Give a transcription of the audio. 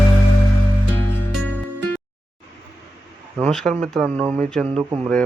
नमस्कार मित्रांनो, मी चंदू कुमरे.